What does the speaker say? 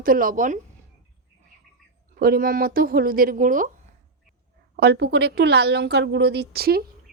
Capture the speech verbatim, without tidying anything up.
তো লবণ, পরিমাণ মতো হলুদের গুঁড়ো, অল্প করে একটু লাল লঙ্কার গুঁড়ো দিচ্ছি।